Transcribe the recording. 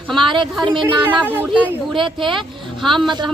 हमारे घर में नाना बूढ़े थे, हम मतलब।